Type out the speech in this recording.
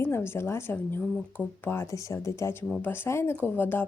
Взялася в ньому купатися в дитячому басейнику. Вода.